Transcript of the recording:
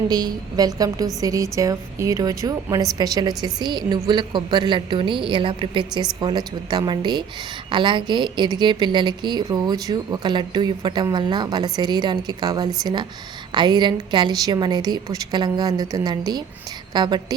అండి, welcome to Siri chef. ఈరోజు మన స్పెషల్ వచ్చేసి నువ్వుల కొబ్బరి లడ్డూని ఎలా ప్రిపేర్ చేసుకోవాలో చూద్దామండి. అలాగే ఎదిగే పిల్లలకి రోజు ఒక లడ్డు ఇవ్వటం వలన వాళ్ళ శరీరానికి కావాల్సిన ఐరన్, కాల్షియం అనేది పుష్కలంగా అందుతుందండి. కాబట్టి.